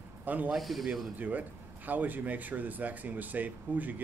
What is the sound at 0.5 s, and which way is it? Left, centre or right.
Speech, centre.